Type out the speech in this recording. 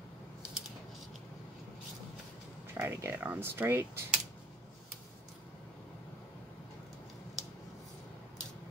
Try to get it on straight.